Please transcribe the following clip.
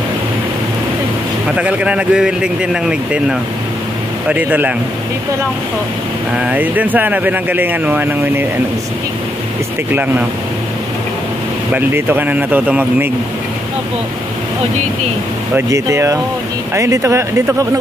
Matagal ka na nagwi-welding din ng MIG-10, no? O dito lang? Dito lang po. Ah, dun sa ano, pinanggalingan mo, anong Stick. Stick lang, no? Bali dito ka na natuto mag-MIG. Opo. OJT. OJT, oh. OJT. Ayun, dito ka.